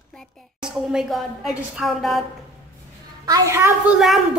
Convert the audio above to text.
Better. Oh my god, I just found out I have a Lambo.